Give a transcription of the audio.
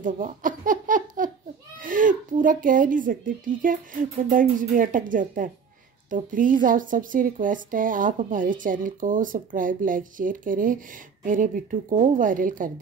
दफ़ा पूरा कह नहीं सकते, ठीक है, बंदा बीच में अटक जाता है। तो प्लीज़ आप सबसे रिक्वेस्ट है, आप हमारे चैनल को subscribe, like, share करें, मेरे मिट्ठू को वायरल कर दें।